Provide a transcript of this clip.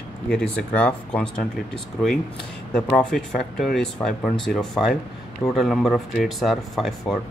Here is a graph, constantly it is growing. The profit factor is 5.05. Total number of trades are 5.